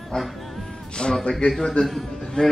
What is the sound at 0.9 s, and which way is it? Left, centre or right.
Speech, left.